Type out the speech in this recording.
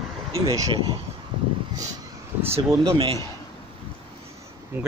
Invece, secondo me, un